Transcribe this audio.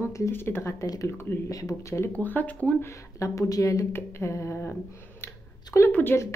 اللي ت hydrater لك الحبوب ديالك، واخا تكون la peau ديالك.